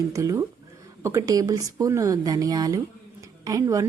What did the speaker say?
మెంతులు, 1 table spoon ధనియాలు and 1.